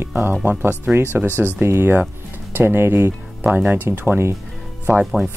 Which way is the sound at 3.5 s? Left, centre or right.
Right.